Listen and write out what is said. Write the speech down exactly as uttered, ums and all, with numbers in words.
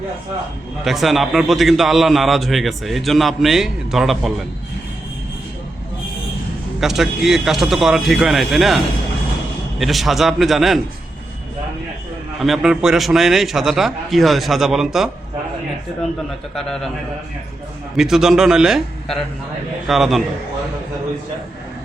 দেখছেন, আপনার প্রতি কিন্তু আল্লাহ নারাজ হয়ে গেছে, এই জন্য আপনি ধরাটা পড়লেন। কাজটা কি, কাজটা তো করা ঠিক হয় নাই, তাই না? এটা সাজা আপনি জানেন? আমি আপনার পয়রা শোনাই নাই সাজাটা কি হয় সাজা বলেন তো? মৃত্যুদণ্ড নয়তো কারাদণ্ড। মৃত্যুদণ্ড নইলে কারাদণ্ড। কারাদণ্ড।